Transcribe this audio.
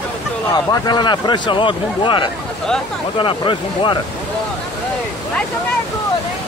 Ah, bota ela na prancha logo, vambora. Bota na prancha, vambora. Mais um mergulho, hein?